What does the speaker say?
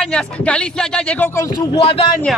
Galicia ya llegó con su guadaña.